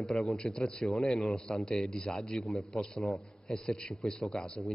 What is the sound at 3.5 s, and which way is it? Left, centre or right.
Speech, centre.